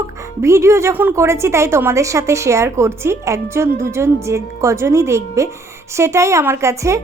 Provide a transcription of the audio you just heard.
Video যখন করেছি তাই তোমাদের সাথে শেয়ার করছি। একজন দুজন যে কজনই দেখবে সেটাই আমার কাছে।